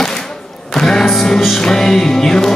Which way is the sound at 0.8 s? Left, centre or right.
Centre.